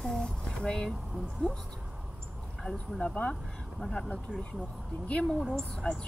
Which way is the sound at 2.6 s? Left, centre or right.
Centre.